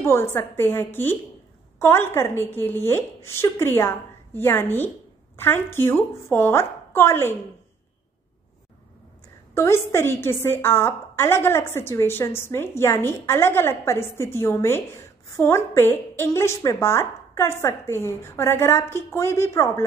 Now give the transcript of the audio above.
बोल सकते हैं कि कॉल करने के लिए शुक्रिया, यानी thank you for calling. तो इस तरीके से आप अलग अलग सिचुएशंस में यानी अलग अलग परिस्थितियों में फ़ोन पे इंग्लिश में बात कर सकते हैं। और अगर आपकी कोई भी प्रॉब्लम